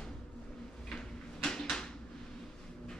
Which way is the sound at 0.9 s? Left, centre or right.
Centre.